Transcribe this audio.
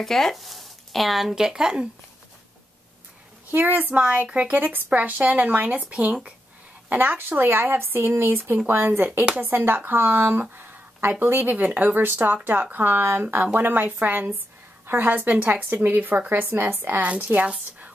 Cricut and get cutting. Here is my Cricut Expression, and mine is pink. And actually, I have seen these pink ones at hsn.com, I believe even overstock.com. One of my friends, her husband texted me before Christmas, and he asked